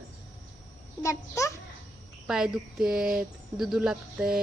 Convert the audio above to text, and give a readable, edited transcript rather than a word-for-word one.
पाय दुखतेत, दुधू लागतंय.